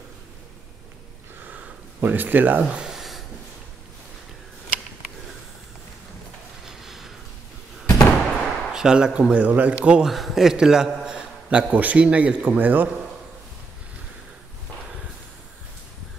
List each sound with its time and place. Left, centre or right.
1.4 s a sound: right
2.0 s speech: right
2.8 s a sound: centre
6.6 s mechanisms: centre
8.3 s speech: centre
10.0 s a man's voice: centre; by 12.9 s right